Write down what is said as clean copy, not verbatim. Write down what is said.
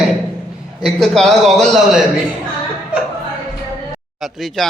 एक तर काळा गॉगल लावलाय मी. रात्रीच्या.